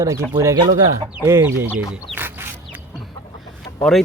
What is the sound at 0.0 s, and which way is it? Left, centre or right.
Speech, right.